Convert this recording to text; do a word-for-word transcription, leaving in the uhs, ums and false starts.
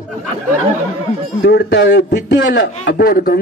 Tur ta detail abo kang.